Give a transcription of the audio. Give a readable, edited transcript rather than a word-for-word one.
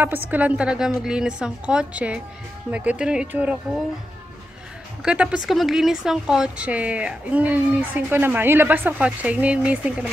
Tapos ko lang talaga maglinis ng kotse. Oh my God, ito yung itsura ko. Pagkatapos ko maglinis ng kotse, nilinisin ko naman. Yung labas ng kotse, nilinisin ko naman.